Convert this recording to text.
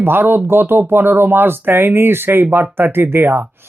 ভারত গত 15 মাস দেয়নি, সেই বার্তাটি দেয়া।